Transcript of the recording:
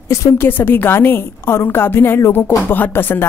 इस फिल्म के सभी गाने और उनका अभिनय लोगों को बहुत पसंद आया।